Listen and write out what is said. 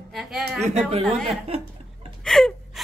Es que Y me pregunta.